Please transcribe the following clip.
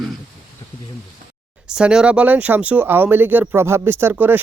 স্থানীয়রা বলেন, শামসু আওয়ামী লীগের প্রভাব বিস্তার করে।